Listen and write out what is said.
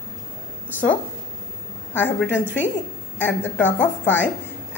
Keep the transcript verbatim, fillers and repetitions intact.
So I have written three at the top of five.